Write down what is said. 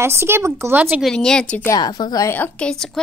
Sige, pagkuwat sa niya tuka. Okay.